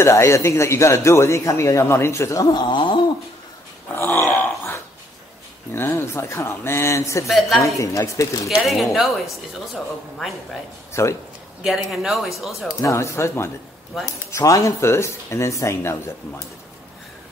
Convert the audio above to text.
Yesterday, thinking that you're going to do it, and you come here, I'm not interested. Oh. You know, it's like, come on, man, it's so disappointing. I expected a bit more. Getting a no is also open-minded, right? Sorry? Getting a no is also No, it's closed-minded. What? Trying it first and then saying no is open-minded.